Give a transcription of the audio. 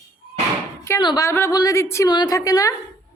কেন বারবার বলে দিচ্ছি, মনে থাকে না?